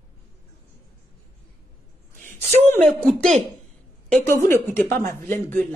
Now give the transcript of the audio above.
Si vous m'écoutez et que vous n'écoutez pas ma vilaine gueule là,